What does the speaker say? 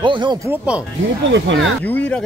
형 붕어빵. 붕어빵을 파네? 유일하게.